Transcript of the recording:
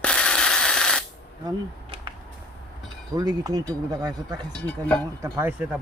돌리기 좋은 쪽으로다가 해서 딱 했으니까요. 일단 바이스에다.